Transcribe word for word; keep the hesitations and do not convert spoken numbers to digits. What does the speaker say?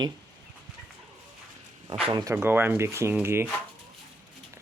A są to gołębie Kingi.